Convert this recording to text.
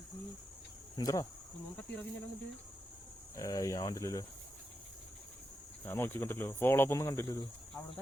എന്താ? ഞാൻ കണ്ടില്ലല്ലോ, ഞാൻ നോക്കിക്കണ്ടല്ലോ, ഫോളോ അപ്പ് ഒന്നും കണ്ടില്ലല്ലോ. അവിടെ.